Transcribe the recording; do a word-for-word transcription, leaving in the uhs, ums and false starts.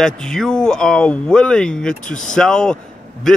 That you are willing to sell this.